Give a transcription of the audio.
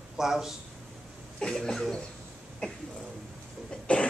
Klaus. And